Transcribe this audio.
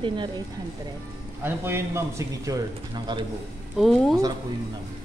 Dinner 800. Ano po yun, ma'am? Signature ng Karibo. Oh. Masarap po yun, ma'am.